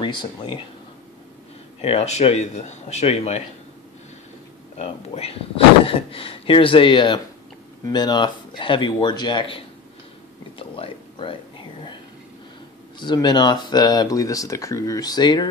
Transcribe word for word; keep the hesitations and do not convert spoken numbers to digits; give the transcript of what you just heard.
Recently. Here, I'll show you the. I'll show you my. Oh boy. Here's a uh, Menoth Heavy Warjack. Get the light right here. This is a Menoth. Uh, I believe this is the Crusader.